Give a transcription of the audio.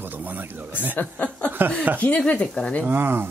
と思わないけど俺はね。ひねくれてっからね。うん。